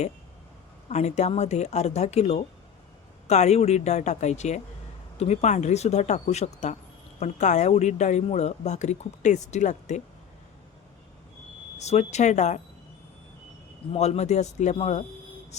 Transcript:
आणि त्यामध्ये अर्धा किलो काळी उडीद डाळ टाकायची आहे. तुम्ही पांढरीसुद्धा टाकू शकता, पण काळ्या उडीद डाळीमुळं भाकरी खूप टेस्टी लागते. स्वच्छ आहे डाळ, मॉलमध्ये असल्यामुळं.